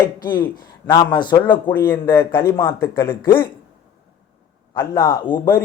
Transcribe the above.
நாம் சொல்லக்கூடிய இந்த கலிமாத்துக்களுக்கு அல்லாஹ் உபரி.